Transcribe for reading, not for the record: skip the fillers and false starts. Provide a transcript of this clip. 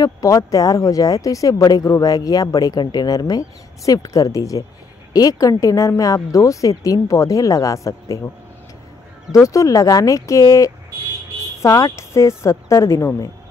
जब पौध तैयार हो जाए तो इसे बड़े ग्रो बैग या बड़े कंटेनर में शिफ्ट कर दीजिए। एक कंटेनर में आप 2 से 3 पौधे लगा सकते हो। दोस्तों, लगाने के 60 से 70 दिनों में।